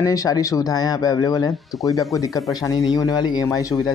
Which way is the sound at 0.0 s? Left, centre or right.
Centre.